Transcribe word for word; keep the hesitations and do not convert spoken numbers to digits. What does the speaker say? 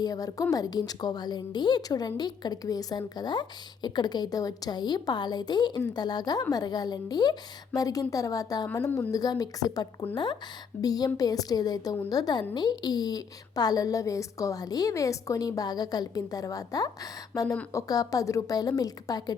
వరకు మరిగించుకోవాలండి. చూడండి, ఇక్కడికి వేసాను కదా, ఇక్కడికైతే వచ్చాయి పాలైతే. ఇంతలాగా మరగాలండి. మరిగిన తర్వాత మనం ముందుగా మిక్సీ పట్టుకున్న బియ్యం పేస్ట్ ఏదైతే ఉందో దాన్ని ఈ పాలల్లో వేసుకోవాలి. వేసుకొని బాగా కలిపిన తర్వాత మనం ఒక పది రూపాయల మిల్క్ ప్యాకెట్.